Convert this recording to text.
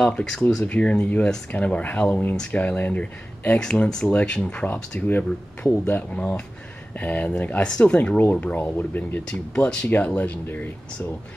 Exclusive here in the U.S., kind of our Halloween Skylander. Excellent selection. Props to whoever pulled that one off. And then I still think Rollerbrawl would have been good too, but she got legendary. So.